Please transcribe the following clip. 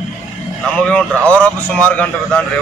ನಮಗೆ ಇವ್ ಡ್ರೈವರ್ ಒಬ್ಬ ಸುಮಾರು ಗಂಟೆ ಬಿದ್ದಾನ್ರಿ.